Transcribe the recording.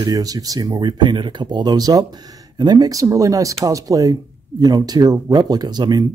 Videos you've seen where we painted a couple of those up, and they make some really nice cosplay, you know, tier replicas. I mean,